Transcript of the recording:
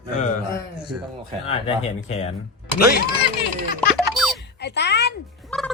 เออ พี่ต้องเอาแขน อาจจะเห็นแขน เฮ้ย ไอ้ตัน